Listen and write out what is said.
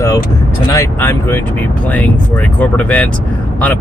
So tonight I'm going to be playing for a corporate event on a